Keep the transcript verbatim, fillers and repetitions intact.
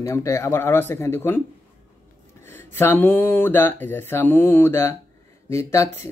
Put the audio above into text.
নিয়মটা আবার আরও আছে এখানে দেখুন, সামুদা, এই যে সামুদা, লিতাত।